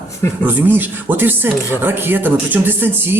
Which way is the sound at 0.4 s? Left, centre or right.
Right.